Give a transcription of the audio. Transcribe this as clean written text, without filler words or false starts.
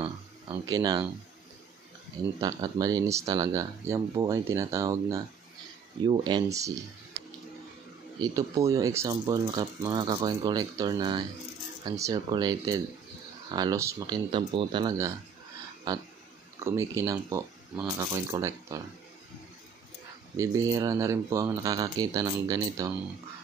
Ang kinang, intact at malinis talaga. Yan po ay tinatawag na UNC. Ito po yung example mga ka-coin collector na uncirculated. Halos makintab po talaga at kumikinang po, mga ka-coin collector. Bibihira na rin po ang nakakakita ng ganitong.